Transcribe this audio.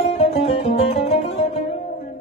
(no speech)